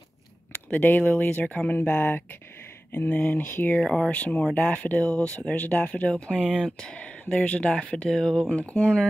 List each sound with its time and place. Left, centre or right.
0.7 s speech: left
1.8 s speech: left
3.7 s speech: centre